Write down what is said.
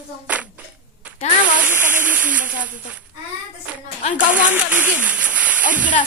कहाँ भाउजू तपाईँ निस्किनुपर्छ आज त। अनि गाउँमा अन्त के अरू केटा।